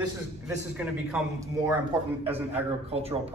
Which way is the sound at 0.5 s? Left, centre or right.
Centre.